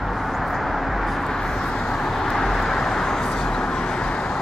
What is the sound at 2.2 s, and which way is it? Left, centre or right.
Vehicle, centre.